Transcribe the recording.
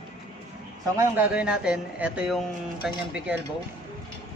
So ngayon gagawin natin, ito yung kanyang big elbow.